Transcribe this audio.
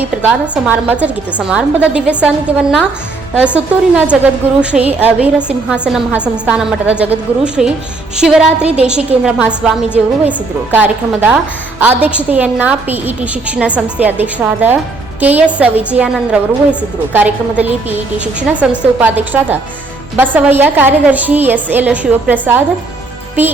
ಪ್ರದಾನ ಸಮಾರಂಭ ಜರುಗಿತು. ಸಮಾರಂಭದ ದಿವ್ಯ ಸಾನ್ನಿಧ್ಯವನ್ನ ಸುತ್ತೂರಿನ ಜಗದ್ಗುರು ಶ್ರೀ ವೀರಸಿಂಹಾಸನ ಮಹಾಸಂಸ್ಥಾನ ಮಠದ ಜಗದ್ಗುರು ಶ್ರೀ ಶಿವರಾತ್ರಿ ದೇಶಿಕೇಂದ್ರ ಮಹಾಸ್ವಾಮೀಜಿಯವರು ವಹಿಸಿದರು. ಕಾರ್ಯಕ್ರಮದ ಅಧ್ಯಕ್ಷತೆಯನ್ನ ಪಿಇಟಿ ಶಿಕ್ಷಣ ಸಂಸ್ಥೆ ಅಧ್ಯಕ್ಷರಾದ ಕೆಎಸ್ ವಿಜಯಾನಂದ್ ರವರು ವಹಿಸಿದರು. ಕಾರ್ಯಕ್ರಮದಲ್ಲಿ ಪಿಇಟಿ ಶಿಕ್ಷಣ ಸಂಸ್ಥೆ ಉಪಾಧ್ಯಕ್ಷರಾದ ಬಸವಯ್ಯ, ಕಾರ್ಯದರ್ಶಿ ಎಸ್ಎಲ್ ಶಿವಪ್ರಸಾದ್, ಪಿ.